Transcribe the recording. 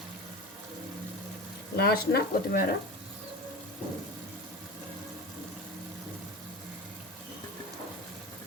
లాస్ట్న కొత్తిమీర.